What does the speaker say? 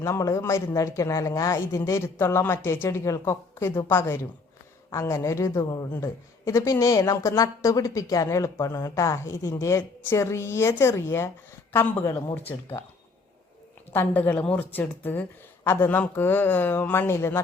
നമ്മൾ മരുന്നടിക്കണം, അല്ലെങ്കിൽ ഇതിന്റെ എരുത്തുള്ള മറ്റേ ചെടികൾക്കൊക്കെ ഇത് പകരും. അങ്ങനെ ഒരു ഇതുണ്ട്. ഇത് പിന്നെ നമുക്ക് നട്ട് പിടിപ്പിക്കാൻ എളുപ്പമാണ് കേട്ടോ. ഇതിന്റെ ചെറിയ ചെറിയ കമ്പുകൾ മുറിച്ചെടുക്കുക, തണ്ടുകൾ മുറിച്ചെടുത്ത് അത് നമുക്ക് മണ്ണിൽ.